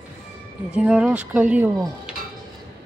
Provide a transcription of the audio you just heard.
Единорожка Лилу.